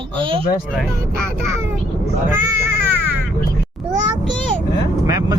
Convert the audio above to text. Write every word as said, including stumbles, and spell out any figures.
Best. Map.